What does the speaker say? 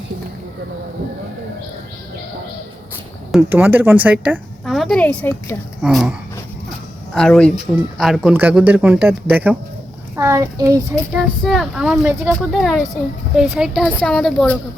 তোমাদের কোন সাইডটা? আমাদের এই সাইডটা। ও, আর ওই আর কোন কাকুদের কোনটা দেখাও। আর এই সাইডটা হচ্ছে আমার মেজে কাকুদের, আর এই সাইডটা হচ্ছে আমাদের বড় কাকু।